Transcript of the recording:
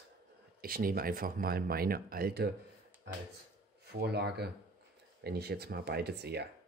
Ich nehme einfach mal meine alte als Vorlage, wenn ich jetzt mal beide sehe.